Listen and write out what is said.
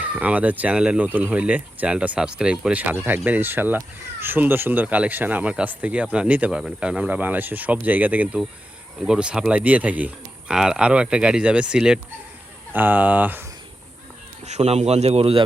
আমাদের চ্যানেলে নতুন হইলে চ্যানেলটা সাবস্ক্রাইব করে সাথে থাকবেন। ইনশাল্লাহ সুন্দর সুন্দর কালেকশান আমার কাছ থেকে আপনারা নিতে পারবেন, কারণ আমরা বাংলাদেশের সব জায়গাতে কিন্তু গরু সাপ্লাই দিয়ে থাকি। আর আরও একটা গাড়ি যাবে সিলেট, সুনামগঞ্জে গরু যাবে।